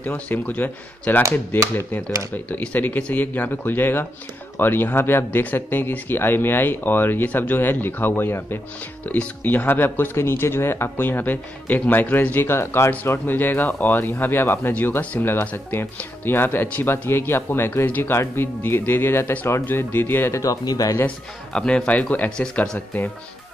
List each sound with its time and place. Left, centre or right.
0.0 s speech: centre
20.3 s speech: left
21.5 s speech: centre